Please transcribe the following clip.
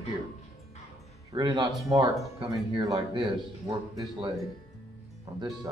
Here. It's really not smart to come in here like this, work this leg from this side.